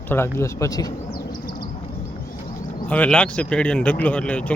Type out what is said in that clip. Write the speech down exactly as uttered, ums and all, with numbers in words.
થોડાક દિવસ પછી. હવે લાગશે પેઢીનો ઢગલો એટલે.